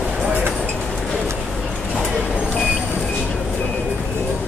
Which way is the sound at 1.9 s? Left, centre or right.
Centre.